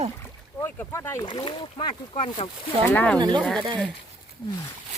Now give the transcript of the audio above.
โอ้ยก็พอได้อยู่มาทุกก้อนกับ สองคนน่ะลงก็ได้